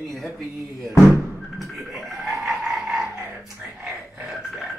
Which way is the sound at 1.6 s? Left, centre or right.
Centre.